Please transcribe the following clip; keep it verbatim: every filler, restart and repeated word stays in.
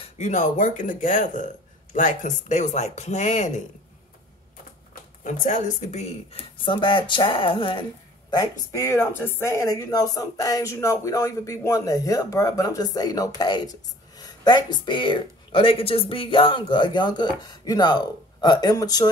You know, working together. Like, they was like planning. I'm telling you, this could be somebody's child, honey. Thank you, Spirit. I'm just saying, and you know, some things, you know, we don't even be wanting to hear, bro. But I'm just saying, you know, pages. Thank you, Spirit. Or they could just be younger, a younger, you know, uh, immature.